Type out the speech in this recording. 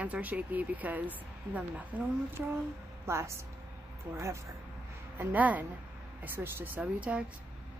Hands are shaky because the methadone withdrawal lasts forever. And then I switched to Subutex.